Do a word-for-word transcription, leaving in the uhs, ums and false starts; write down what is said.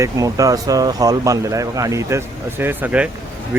एक मोठं असं हॉल बांधलेला आहे बघा आणि इथे असे सगळे.